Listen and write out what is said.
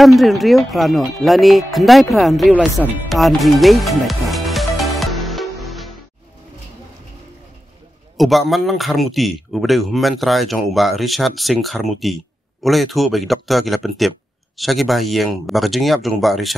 56680 lane 9863526198. U Bah Manlang Kharmuti, uba dei u hynmen trai jong u Bah Richard Singh Kharmuti, u la ïathuh ba ki doktor ki la pyntip sha ki bahaïing ba ka jingïap jong u Bah Richard.